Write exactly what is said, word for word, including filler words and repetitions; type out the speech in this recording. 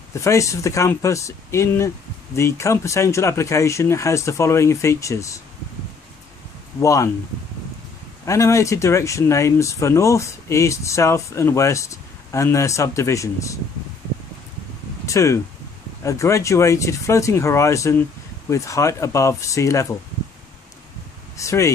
The face of the compass in the Compass Angel application has the following features. one. Animated direction names for north, east, south and west and their subdivisions. two. A graduated floating horizon with height above sea level. three.